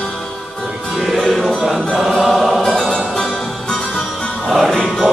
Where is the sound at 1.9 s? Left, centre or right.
Centre.